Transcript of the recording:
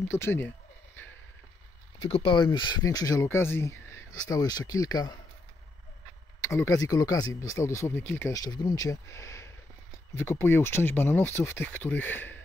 To czynię. Wykopałem już większość alokazji, zostało jeszcze kilka. Alokazji, kolokazji, zostało dosłownie kilka jeszcze w gruncie. Wykopuję już część bananowców, tych, których